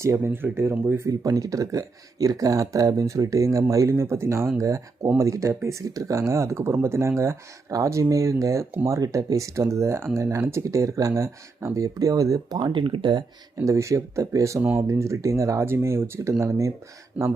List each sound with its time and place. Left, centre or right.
0.2 s speech: right
1.0 s speech: right
4.5 s speech: right
13.6 s speech: right
17.2 s speech: right